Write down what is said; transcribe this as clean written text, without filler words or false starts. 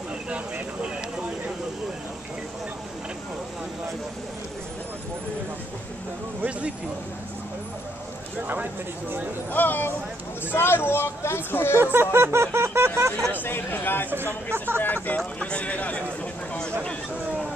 Where's Lipi? Oh, the sidewalk, thank you. For your safety, guys, if someone gets distracted, you're gonna get us.